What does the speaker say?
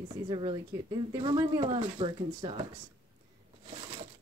These are really cute. They remind me a lot of Birkenstocks.